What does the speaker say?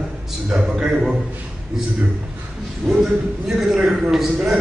Сюда, пока его не заберут. Вот некоторых забирают.